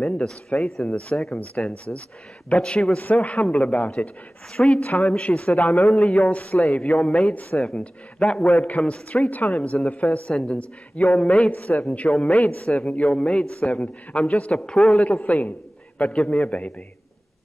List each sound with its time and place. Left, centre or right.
0.0 s a man's voice: centre
0.6 s speech: centre
0.8 s a man's voice: left
11.5 s a man's voice: left